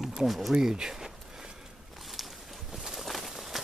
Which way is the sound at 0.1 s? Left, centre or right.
Centre.